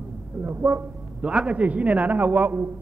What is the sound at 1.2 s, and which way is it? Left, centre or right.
A man's voice, centre.